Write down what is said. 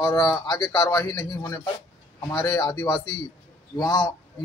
और आगे कार्रवाई नहीं होने पर हमारे आदिवासी युवाओं।